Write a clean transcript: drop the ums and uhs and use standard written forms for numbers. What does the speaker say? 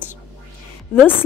This